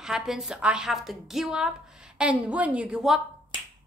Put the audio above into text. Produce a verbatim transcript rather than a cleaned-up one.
Happen, so I have to give up. And when you give up,